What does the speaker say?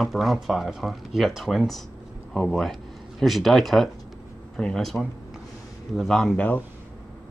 Jump around 5, huh? You got twins? Oh boy. Here's your die cut. Pretty nice one. Levon Bell.